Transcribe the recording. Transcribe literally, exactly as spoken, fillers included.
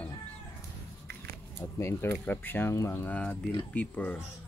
At may intercrop siyang mga bell pepper.